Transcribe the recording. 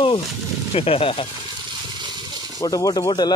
പോട്ടെ പോട്ടെ പോട്ടെ.